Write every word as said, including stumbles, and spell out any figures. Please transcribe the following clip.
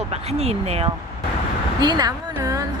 많이 있네요. 이 나무는.